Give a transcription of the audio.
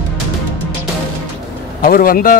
அவர் வந்தால்.